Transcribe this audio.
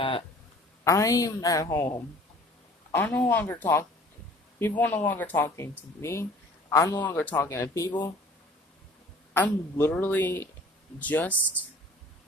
I'm at home. I'm no longer talking. People are no longer talking to me. I'm no longer talking to people. I'm literally just